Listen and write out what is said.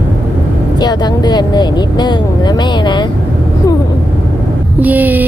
เที่ยวทั้งเดือนเหนื่อยนิดนึงนะแม่นะ เย้